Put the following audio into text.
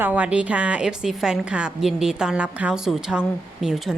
วัสดีค่ะ FC แฟนคลับ ยินดีต้อนรับเข้าสู่ช่องหมิวชน